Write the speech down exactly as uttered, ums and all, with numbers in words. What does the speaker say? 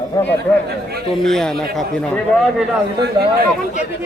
ตัวเมียนะครับพี่น้อง พี่บอยพี่น้องอยู่ตรงไหน